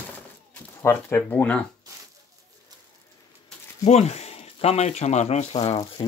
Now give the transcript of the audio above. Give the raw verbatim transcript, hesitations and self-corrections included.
Foarte bună. Bun, cam aici am ajuns la final.